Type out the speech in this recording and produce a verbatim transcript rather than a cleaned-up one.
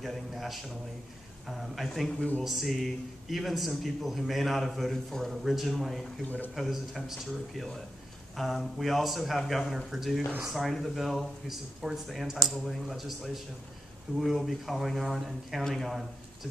Getting nationally. Um, I think we will see even some people who may not have voted for it originally who would oppose attempts to repeal it. Um, we also have Governor Perdue, who signed the bill, who supports the anti-bullying legislation, who we will be calling on and counting on to